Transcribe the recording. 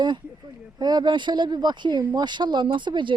He, ben şöyle bir bakayım. Maşallah nasıl beceriyor.